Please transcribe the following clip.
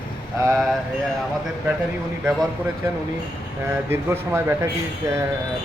আমাদের ব্যাটারি উনি ব্যবহার করেছেন, উনি দীর্ঘ সময় ব্যাটারি।